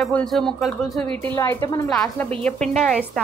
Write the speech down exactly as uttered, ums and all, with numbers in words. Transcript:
పులుసు, ముక్కల పులుసు వీటిల్లో అయితే మనం లాస్ట్లో బియ్య పిండే వేస్తాం.